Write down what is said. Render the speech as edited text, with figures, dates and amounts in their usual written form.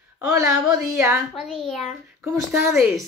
Hola, bo día. Bo día. Como estades?